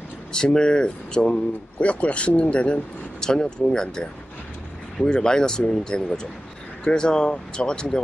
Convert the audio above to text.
짐을 좀 꾸역꾸역 싣는 데는 전혀 도움이 안 돼요. 오히려 마이너스 요인이 되는 거죠. 그래서 저 같은 경우.